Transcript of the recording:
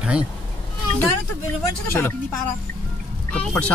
हैं। तो तो बैठ नहीं पा रहा। तो।